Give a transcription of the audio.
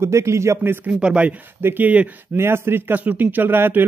देख लीजिए अपने स्क्रीन पर भाई। देखिए ये नया सीरीज का शूटिंग चल रहा है, तो।